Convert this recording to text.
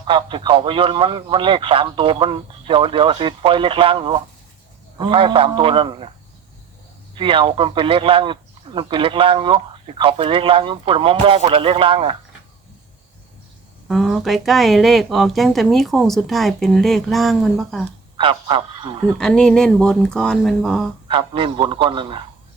ครับ สิเข้าไปยนมันเลขสามตัว มันเดี๋ยวสิปล่อยเลขล่างอยู่ อ๋อ ไพ่สามตัวนั่น 4 5 6 มันเป็นเลขล่างอยู่ มันเป็นเลขล่างอยู่ สิเข้าไปเลขล่างอยู่ พูดมอๆ พูดละเลขล่างอ่ะ อ๋อ ใกล้ๆ เลขออกจั่งจะมีโค้งสุดท้ายเป็นเลขล่างแม่นบ่ค่ะ ครับ ครับ อันนี้เน้นบนก่อนแม่นบ่ ครับ เน้นบนก่อนนั่นนะ